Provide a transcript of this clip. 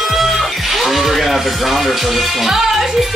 I think we're gonna have to ground her for this one. Oh, she's